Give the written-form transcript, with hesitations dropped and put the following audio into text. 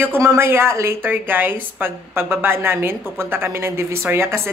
Ko mamaya, later guys, pagbaba namin, pupunta kami ng Divisoria kasi.